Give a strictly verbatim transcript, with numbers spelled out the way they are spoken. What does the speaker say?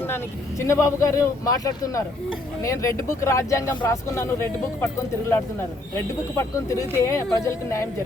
చిన్నబాబు గారు మాట్లాడుతున్నారు, నేను రెడ్ బుక్ రాజ్యాంగం రాసుకున్నాను, రెడ్ బుక్ పట్టుకొని తిరుగులాడుతున్నారు. రెడ్ బుక్ పట్టుకొని తిరిగితే ప్రజలకు న్యాయం జరుగుతుంది.